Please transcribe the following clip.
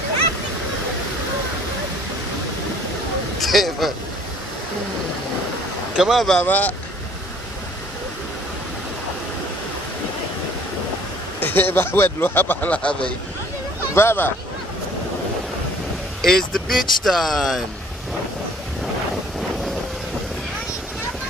Come on, Baba. It's the beach time.